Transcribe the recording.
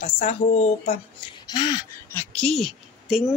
Passar roupa. Ah, aqui tem um